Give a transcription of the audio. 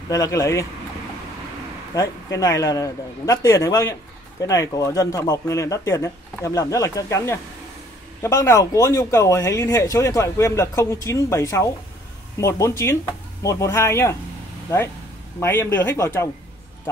Đây là cái lấy đi. Đấy, cái này là cũng đắt tiền đấy bác nhé. Cái này của dân thợ mộc nên là đắt tiền đấy. Em làm rất là chắc chắn nha. Các bác nào có nhu cầu hãy liên hệ số điện thoại của em là 0976 149 112 nhá. Đấy, máy em đưa hết vào trong.